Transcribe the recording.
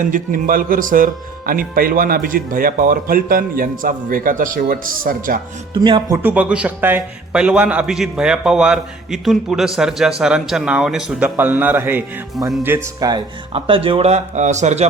Ranjit Nimbalkar sir आणि पैलवान अभिजित भैया पवार फलटण यांचा वेगाचा शेवट सर्जा. तुम्ही हा फोटो बघू शकताय. पैलवान अभिजित भैया पवार इथून पुढं सर्जा सरांच्या नावाने सुद्धा पळणार आहे. म्हणजेच काय, आता जेवढा सर्जा.